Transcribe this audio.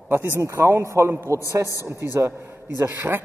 Nach diesem grauenvollen Prozess und dieser